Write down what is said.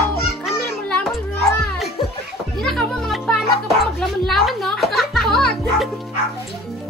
Kami lamon-lamon ron. Di na kamo mga bana kamo maglamon-lamon, no? Kapod.